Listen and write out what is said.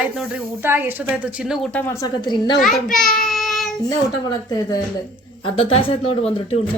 ಆಯ್ತು ನೋಡ್ರಿ, ಊಟ ಆಗಿ ಎಷ್ಟೊತ್ತಾಯ್ತು? ಚಿನ್ನಗೆ ಊಟ ಮಾಡ್ಸಾಕತ್ತೀರಿ, ಇನ್ನೂ ಊಟ ಮಾಡಾಕ್ತಾ ಇದೆ. ಅಲ್ಲಿ ಅರ್ಧ ತಾಸು ಆಯ್ತು ನೋಡ್ರಿ ಒಂದು ರೊಟ್ಟಿ ಉಣ್ಸ.